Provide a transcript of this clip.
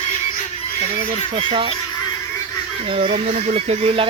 তারপরে আবার শসা, রমজান উপলক্ষে এগুলি লাগা।